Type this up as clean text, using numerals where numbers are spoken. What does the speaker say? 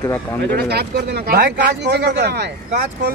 काम भाई थोड़ा कांच कर देना, भाई कांच नीचे कर देना भाई, कांच खोल।